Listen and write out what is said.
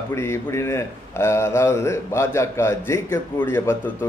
அப்படி இப்படின்னு, அதாவது பாஜக ஜெயிக்கக்கூடிய 10.